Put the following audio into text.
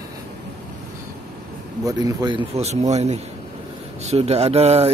Buat info-info semua ini. Sudah ada.